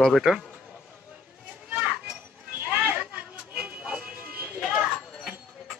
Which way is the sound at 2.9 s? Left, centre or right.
Centre.